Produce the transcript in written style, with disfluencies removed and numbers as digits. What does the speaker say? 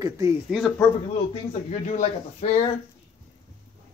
Look at these. These are perfect little things like you're doing like at the fair.